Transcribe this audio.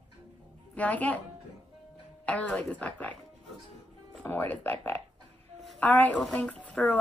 You like it? I really like this backpack. I'm gonna wear this backpack. All right, well, thanks for